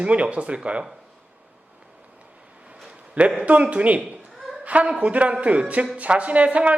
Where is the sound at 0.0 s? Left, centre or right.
Right.